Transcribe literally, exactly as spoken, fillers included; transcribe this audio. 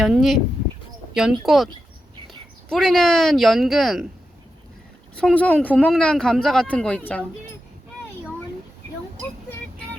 연잎, 연꽃, 뿌리는 연근, 송송 구멍난 감자 같은 거 있잖아. 여기 연 연꽃 필.